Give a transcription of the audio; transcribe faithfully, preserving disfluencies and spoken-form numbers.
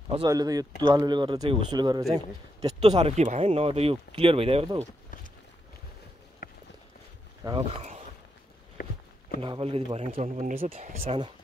अझ अहिले त यो तुवालोले गर्दा चाहिँ, हुस्सुले गर्दा चाहिँ त्यस्तो साह्रो के भएन, नभए त यो क्लियर भइदियो त हौ। ल अब अलिकति भर्याङ चढ्नुपर्ने रहेछ सानो।